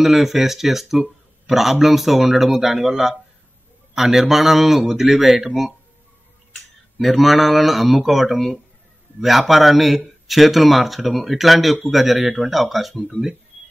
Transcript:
ఇబ్బందులను ఫేస్ చేస్తూ ప్రాబ్లమ్స్తో ఉండడము, దానివల్ల ఆ నిర్మాణాలను వదిలివేయటము, నిర్మాణాలను అమ్ముకోవటము, వ్యాపారాన్ని చేతులు మార్చడము, ఇట్లాంటివి ఎక్కువగా జరిగేటువంటి అవకాశం ఉంటుంది.